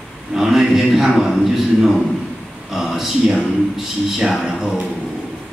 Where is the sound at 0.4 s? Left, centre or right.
Centre.